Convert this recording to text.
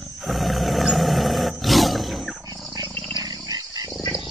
(no speech)